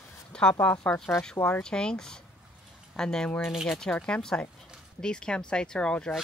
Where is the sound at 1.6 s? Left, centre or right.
Centre.